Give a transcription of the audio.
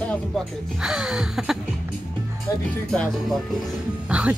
1,000 buckets. Maybe 2,000 buckets.